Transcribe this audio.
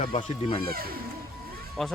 বাসীর demand আছে।